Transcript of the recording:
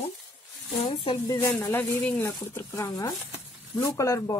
Self design நல்லா வீவிங்கில் கொடுத்துருக்குறாங்க. Blue colour.